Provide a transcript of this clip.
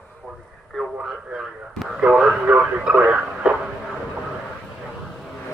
For the Stillwater area. Stillwater EOC clear.